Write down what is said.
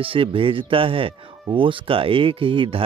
जिसे भेजता है वो उसका एक ही।